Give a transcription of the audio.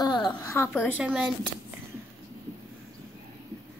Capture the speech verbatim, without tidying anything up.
Uh, hoppers, I meant.